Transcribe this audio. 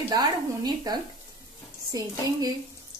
दाढ़ होने तक सेकेंगे।